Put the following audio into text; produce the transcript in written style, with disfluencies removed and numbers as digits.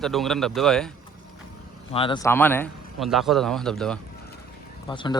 तर डोंगरान धबधबा आहे. माझा सामान आहे, मग दाखवतो ना धबधबा. 5 मिनिटं.